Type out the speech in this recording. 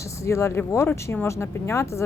Сиділа ліворуч, її можна підняти.